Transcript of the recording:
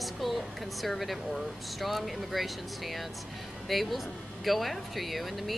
Fiscal conservative or strong immigration stance, they will go after you in the